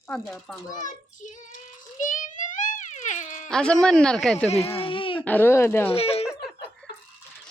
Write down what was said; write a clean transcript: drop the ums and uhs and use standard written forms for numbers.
पांगळा पांगळा. असं म्हणणार काय तुम्ही? अरे देवा.